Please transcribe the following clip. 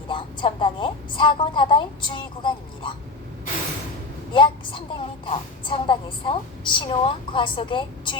전방에 사고 다발 주의 구간입니다. 약 300m 전방에서 신호와 과속에 주의.